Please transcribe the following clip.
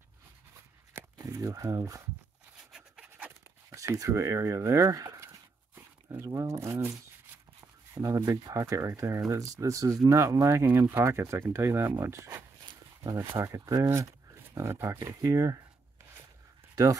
You do have a see-through area there, as well as another big pocket right there. This is not lacking in pockets, I can tell you that much. Another pocket there, another pocket here.